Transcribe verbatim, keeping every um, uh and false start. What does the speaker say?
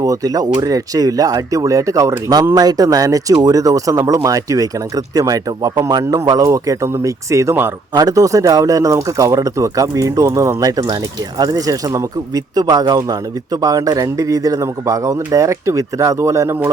പോകത്തില്ല, ഒരു രക്ഷയുമില്ല. അടിപൊളിയായിട്ട് കവർ നന്നായിട്ട് നനച്ച് ഒരു ദിവസം നമ്മൾ മാറ്റി വെക്കണം കൃത്യമായിട്ട്. അപ്പം മണ്ണും വളവും ഒക്കെ ആയിട്ടൊന്ന് മിക്സ് ചെയ്ത് മാറും. അടുത്ത ദിവസം രാവിലെ തന്നെ നമുക്ക് കവറെടുത്ത് വെക്കാം. വീണ്ടും ഒന്ന് നന്നായിട്ട് നനയ്ക്കുക. അതിനുശേഷം നമുക്ക് വിത്ത് പാകാവുന്നതാണ്. വിത്ത് പാകേണ്ട രണ്ട് രീതിയിൽ നമുക്ക് പാകാം. ഒന്ന് ഡയറക്റ്റ് വിത്തിടുക, അതുപോലെ തന്നെ മുള.